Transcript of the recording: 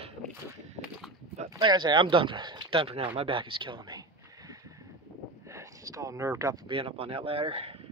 But like I say, I'm done for now. My back is killing me. Just all nerved up from being up on that ladder.